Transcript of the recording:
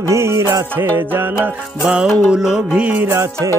ভিড় আছে জানা, বাউল ভিড় আছে।